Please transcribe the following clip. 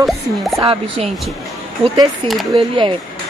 Grossinho, sabe, gente? O tecido, ele é